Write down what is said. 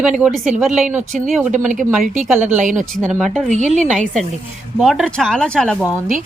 మనకి ఒకటి silver line వచ్చింది, ఒకటి మనకి multi colour line వచ్చింది అనమాట. రియల్లీ నైస్ అండి. బార్డర్ చాలా చాలా బాగుంది.